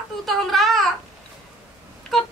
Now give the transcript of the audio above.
तू तऽ हमरा।